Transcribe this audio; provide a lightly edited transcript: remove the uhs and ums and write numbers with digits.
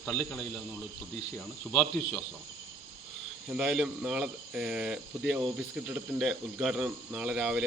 തള്ളിക്കളയില്ല എന്നുള്ളൊരു പ്രതീക്ഷയാണ്, ശുഭാപ്തി വിശ്വാസമാണ്. എന്തായാലും നാളെ പുതിയ ഓഫീസ് കെട്ടിടത്തിന്റെ ഉദ്ഘാടനം നാളെ രാവിലെ.